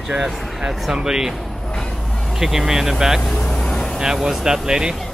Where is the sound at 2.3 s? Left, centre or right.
Centre.